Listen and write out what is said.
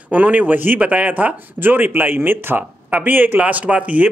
उन्होंने वही बताया था जो रिप्लाई में था। अभी एक लास्ट बात ये।